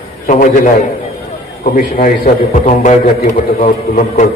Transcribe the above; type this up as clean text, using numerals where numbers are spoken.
সময় জেলার কমিশনার হিসাবে প্রথমবার জাতীয় পতাকা উত্তোলন।